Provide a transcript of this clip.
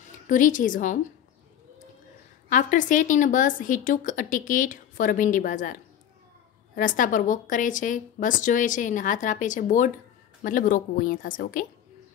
To reach his home. After sat in a bus, he took a ticket for a Bhindi Bazaar. રસ્તા પર walk કરે છે, બસ જોએ છે, એને હાથ આપે છે. બોર્ડ મતલબ રોકવું અહીંયા થશે, ઓકે.